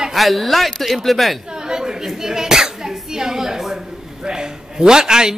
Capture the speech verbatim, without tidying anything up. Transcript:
I like to implement. So I like to implement the flexi hours. What I